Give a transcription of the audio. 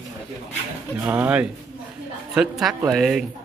Rồi, xuất sắc liền.